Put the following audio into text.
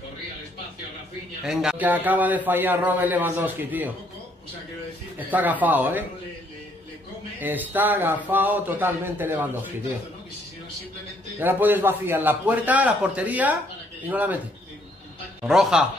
Venga, que acaba de fallar Robert Lewandowski, tío. Está agafado, ¿eh? Está agafado totalmente Lewandowski, tío. Y ahora puedes vaciar la puerta, la portería y no la mete. Roja.